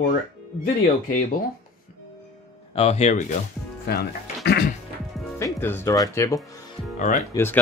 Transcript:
Video cable. Oh, here we go. Found it. I think this is the right cable. All right, you just got